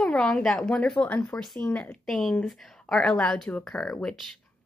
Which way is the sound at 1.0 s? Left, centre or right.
Left.